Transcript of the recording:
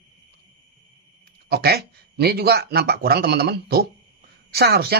Oke, ini juga nampak kurang teman-teman. Tuh, seharusnya.